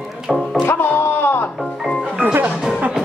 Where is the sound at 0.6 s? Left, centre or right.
Left.